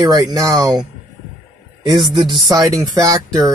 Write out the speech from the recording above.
Right now is the deciding factor.